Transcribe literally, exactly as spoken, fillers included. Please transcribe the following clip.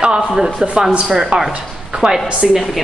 Off the, the funds for art quite significantly.